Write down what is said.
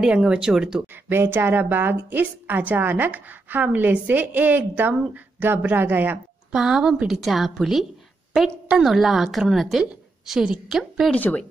അങ്ങ് വെച്ചു കൊടുത്തു. ബേചാര ബാഗ് is അചാനക് ഹംലെ സെ ഏക്ദം ഗബ്രാ ഗയ. പാവം പിടിച്ച ആ പുലി പെട്ടെന്നുള്ള ആക്രമണത്തിൽ ശരിക്കും പേടിച്ചുപോയി.